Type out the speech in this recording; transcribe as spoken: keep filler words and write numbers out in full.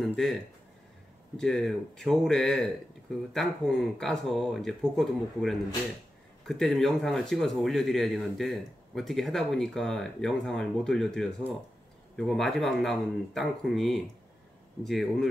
이제 겨울에 그 땅콩 까서 이제 볶아도 먹고 그랬는데 그때 좀 영상을 찍어서 올려드려야 되는데 어떻게 하다 보니까 영상을 못 올려드려서 요거 마지막 남은 땅콩이 이제 오늘.